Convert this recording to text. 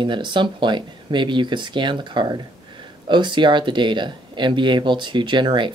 That at some point, maybe you could scan the card, OCR the data, and be able to generate